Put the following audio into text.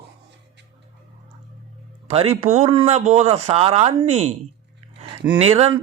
పరిపూర్ణ బోధ సారాన్ని నిరంతరం.